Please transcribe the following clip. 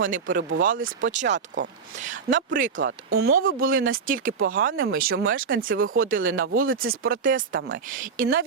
Вони перебували спочатку. Наприклад, умови були настільки поганими, що мешканці виходили на вулиці з протестами і навіть.